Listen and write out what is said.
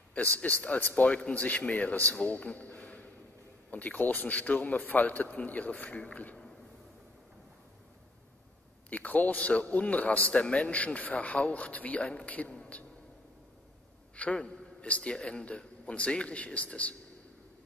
Es ist, als beugten sich Meereswogen und die großen Stürme falteten ihre Flügel. Die große Unrast der Menschen verhaucht wie ein Kind. Schön ist ihr Ende und selig ist es.